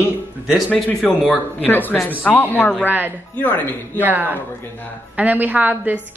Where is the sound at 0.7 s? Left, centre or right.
Centre.